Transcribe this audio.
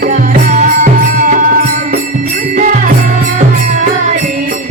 Jaram.